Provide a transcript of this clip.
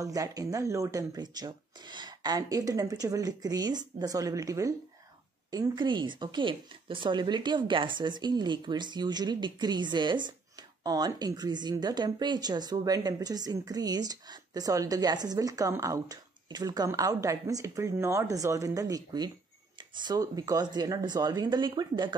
That in the low temperature. And if the temperature will decrease, the solubility will increase. Okay, the solubility of gases in liquids usually decreases on increasing the temperature. So when temperature is increased, the gases will come out. It will come out, that means it will not dissolve in the liquid. So because they are not dissolving in the liquid, they are